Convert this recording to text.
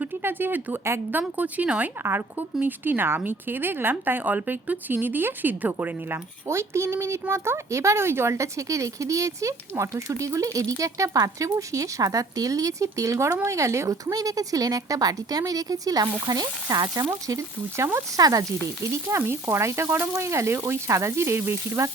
মটরশুঁটিটা যেহেতু একদম কচি নয় আর খুব মিষ্টি না, আমি খেয়ে দেখলাম, তাই অল্প একটু চিনি দিয়ে সিদ্ধ করে নিলাম ওই 3 মিনিট মতো। এবার ওই জলটা ছেঁকে রেখে দিয়েছি। মটরশুঁটিগুলি এদিকে একটা পাত্রে বসিয়ে সাদা তেল দিয়েছি। তেল গরম হয়ে গেলে প্রথমেই দেখেছিলেন একটা বাটিতে আমি রেখেছিলাম, ওখানে চা চামচের 2 চামচ সাদা জিরে। এদিকে আমি কড়াইটা গরম হয়ে গেলে ওই সাদা জিরের বেশিরভাগ